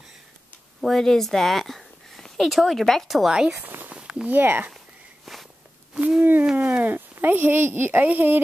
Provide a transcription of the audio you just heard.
What is that? Hey, Toad, you're back to life? Yeah. I hate you. I hate.